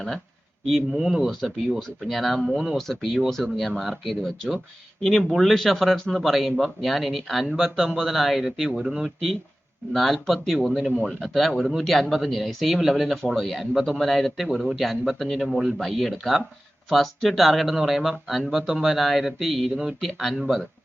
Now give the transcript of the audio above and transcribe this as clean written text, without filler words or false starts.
ഈ 3 ദിവസത്തെ POC. ഇപ്പം ഞാൻ ആ 3 ദിവസത്തെ POC ഒന്ന് ഞാൻ മാർക്ക് ചെയ്ത് വെച്ചു. ഇനി ബുള്ളിഷ് റെഫറൻസ് എന്ന് പറയുമ്പം ഞാൻ ഇനി 59,141-ന് മുകളിൽ, എത്ര? 155-ന് സെയിം ലെവലിനെ ഫോളോ ചെയ്യുക. 59,155-ന് മുകളിൽ ബൈ എടുക്കാം. ഫസ്റ്റ് ടാർഗറ്റ് എന്ന് പറയുമ്പം 59,250.